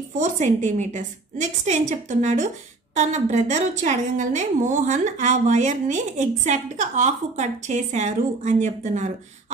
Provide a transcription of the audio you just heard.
4 centimeters. Next ఏం చెప్తున్నాడు, తన బ్రదర్ వచ్చి అడగగానే మోహన్ ఆ వైర్ని ఎగ్జాక్ట్గా హాఫ్ కట్ చేశారు అని చెప్తున్నారు.